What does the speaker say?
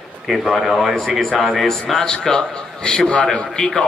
के द्वारा। और इसी के साथ इस मैच का शुभारंभ किक।